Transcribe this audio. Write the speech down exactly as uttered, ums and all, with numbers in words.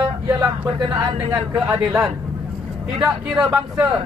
Ialah berkenaan dengan keadilan. Tidak kira bangsa.